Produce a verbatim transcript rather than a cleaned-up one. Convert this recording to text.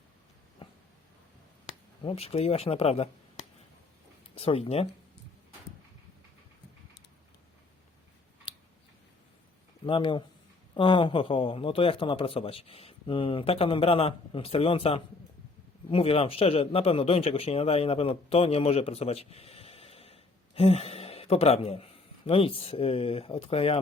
No, przykleiła się naprawdę solidnie. Mam ją. O, ho, ho, no to jak to ma pracować? Taka membrana sterująca, mówię Wam szczerze, na pewno do niczego się nie nadaje, na pewno to nie może pracować poprawnie. No nic, yy, odklejamy.